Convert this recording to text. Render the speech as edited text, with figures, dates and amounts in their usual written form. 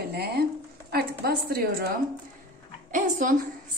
Böyle artık bastırıyorum. En son.